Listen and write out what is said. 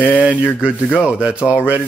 And you're good to go. That's all ready.